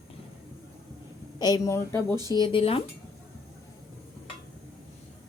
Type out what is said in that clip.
এই মোলটা বসিয়ে দিলাম।